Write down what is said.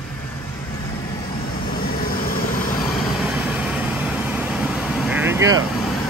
There you go.